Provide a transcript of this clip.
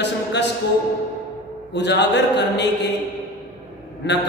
कश्मकश को उजागर करने के। न।